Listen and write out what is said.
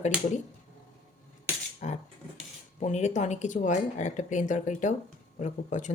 তরকারি করি। আর পনিরের তো অনেক কিছু হয়, আর একটা প্লেন তরকারিটাও ওরা খুব পছন্দ।